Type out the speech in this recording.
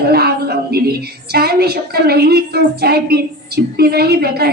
आग लावून दिली. चाय में शक्कर नहीं तो चाय पीना ही बेकार.